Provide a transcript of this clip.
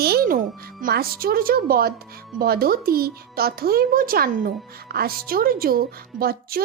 তেন মাশ্চর্যবৎ বদতি তথৈব চান্য আশ্চর্য।